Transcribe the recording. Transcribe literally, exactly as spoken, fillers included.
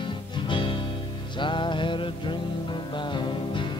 'Cause I had a dream about.